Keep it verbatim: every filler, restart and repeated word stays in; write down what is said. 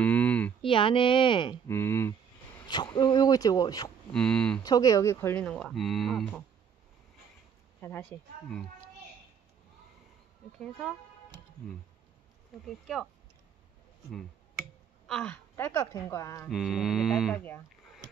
음. 이 안에 음. 슉, 요, 요거 있지, 요거. 슉. 음. 저게 여기 걸리는 거야. 음. 아, 아파. 자, 다시. 음. 이렇게 해서 음. 여기 껴. 음. 아, 딸깍 된 거야. 지금 그게 음. 딸깍이야.